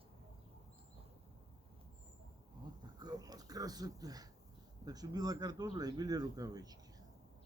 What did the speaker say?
От така у нас красота. Так що біла картопля і білі рукавички.